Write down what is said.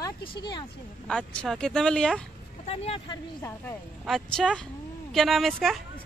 किसी के यहाँ से। अच्छा, कितने में लिया? पता नहीं, 18-20 हजार का है। अच्छा, क्या नाम है इसका?